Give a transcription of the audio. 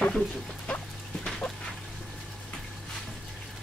Тут.